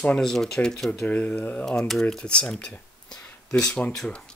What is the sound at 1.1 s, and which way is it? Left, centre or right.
Speech, left.